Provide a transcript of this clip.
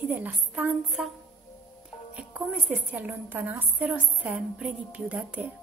Della stanza è come se si allontanassero sempre di più da te.